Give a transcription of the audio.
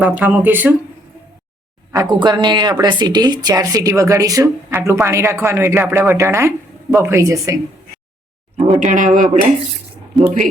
બાફા મૂકીશું. આ કુકરને આપણે 4 સીટી વગાડીશું. આટલું પાણી રાખવાનું એટલે આપણા વટાણા બફાઈ જશે. વટાણા હવે આપણે બફાઈ.